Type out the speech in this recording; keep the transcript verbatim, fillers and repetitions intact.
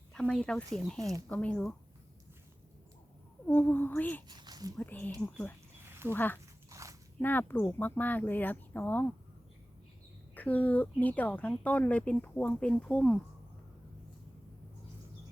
ทำไมเราเสียงแหบก็ไม่รู้ โอ้ยหัวแดงเลยดูค่ะ น่าปลูกมาก ๆ เลยนะพี่น้อง คือมีดอกทั้งต้นเลยเป็นพวงเป็นพุ่ม